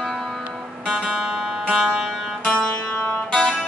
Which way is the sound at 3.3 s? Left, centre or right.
Centre.